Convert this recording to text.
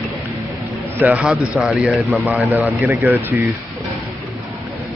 So I have this idea in my mind that I'm gonna go to